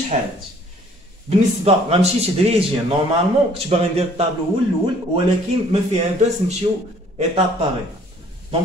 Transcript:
حالات. بالنسبة غنمشي تدريجيا، normalement كنت باغي ندير الطابلو هو الأول، ولكن ما فيها باس نمشيو étape par étape. Donc.